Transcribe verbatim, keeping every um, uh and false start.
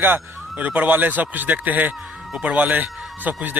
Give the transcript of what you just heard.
और ऊपर वाले सब कुछ देखते हैं, ऊपर वाले सब कुछ।